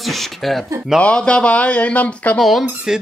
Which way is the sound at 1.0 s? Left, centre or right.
Centre.